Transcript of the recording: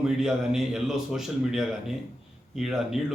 Media కానీ, yellow social media కానీ ఈడ నీళ్లు.